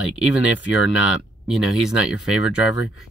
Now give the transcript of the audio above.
Like, even if you're not, you know, he's not your favorite driver,